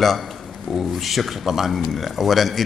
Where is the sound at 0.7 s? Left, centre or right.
Centre.